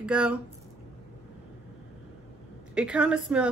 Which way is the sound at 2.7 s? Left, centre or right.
Centre.